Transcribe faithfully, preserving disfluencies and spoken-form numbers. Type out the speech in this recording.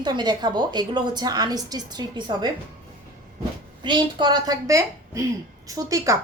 আমি দেখাবো। এগুলো হচ্ছে unstitch three piece হবে, প্রিন্ট করা থাকবে, সুতি কাপড়।